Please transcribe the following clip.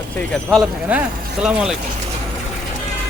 ঠিক আছে, ভালো থাকেন। হ্যাঁ, আসসালামু আলাইকুম।